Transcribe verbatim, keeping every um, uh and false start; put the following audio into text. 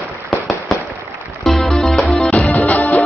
(no speech)